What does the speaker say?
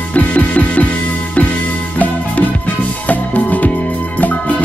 (no speech)